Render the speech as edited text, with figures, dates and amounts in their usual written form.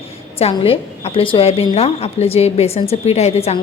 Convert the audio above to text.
चांगले आपले सोयाबीनला आपले जे बेसनचं पीठ आहे ते चांगलं.